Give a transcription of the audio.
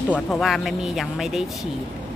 ตรวจเพราะว่าแม่มียังไม่ได้ฉีด